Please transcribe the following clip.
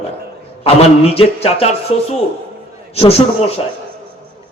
আমার নিজের চাচার শ্বশুর মশাই।